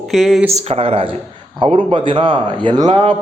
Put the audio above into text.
லோகேஷ் கனகராஜ் அவரும் பார்த்தீங்கன்னா எல்லா